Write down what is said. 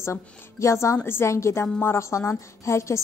Yazan, zəng edən, maraqlanan hər kəsə.